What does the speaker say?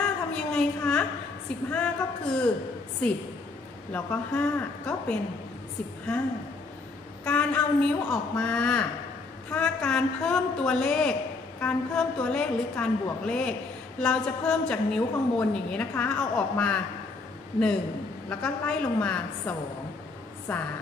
ทำยังไงคะ15ก็คือ10แล้วก็5ก็เป็น15การเอานิ้วออกมา ถ้าการเพิ่มตัวเลขการเพิ่มตัวเลขหรือการบวกเลขเราจะเพิ่มจากนิ้วข้างบนอย่างนี้นะคะเอาออกมา1แล้วก็ไล่ลงมา2 3